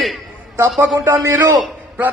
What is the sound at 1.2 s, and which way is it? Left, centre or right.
Speech, right.